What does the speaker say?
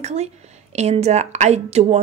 And I don't want.